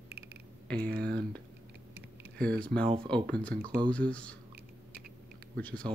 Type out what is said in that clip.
And his mouth opens and closes, which is